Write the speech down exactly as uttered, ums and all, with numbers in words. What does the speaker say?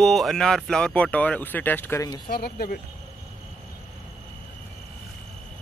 वो अनार flower pot और उससे टेस्ट करेंगे। सर रख दे।